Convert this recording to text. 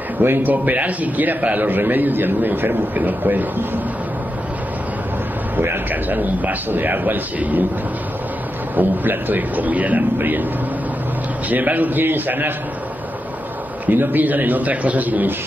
O en cooperar siquiera para los remedios de algún enfermo que no puede. O en alcanzar un vaso de agua al sediento, o un plato de comida al hambriento. Sin embargo, quieren sanar y no piensan en otra cosa sino en